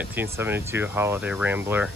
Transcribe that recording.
1972 Holiday Rambler.